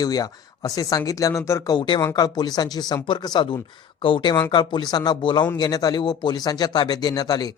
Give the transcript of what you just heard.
घेऊया असे सांगितल्यानंतर कवठे महांकाळ पोलिसांशी संपर्क साधून कवठे महांकाळ पोलिसांना बोलावून घेण्यात आले व पोलिसांच्या ताब्यात देण्यात आले.